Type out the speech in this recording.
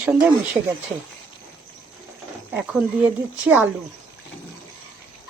সঙ্গে মিশে গেছে। এখন দিয়ে দিচ্ছি আলু।